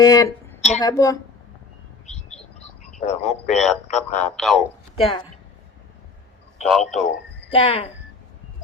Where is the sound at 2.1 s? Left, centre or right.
Left.